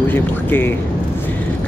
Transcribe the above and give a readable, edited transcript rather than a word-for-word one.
Porque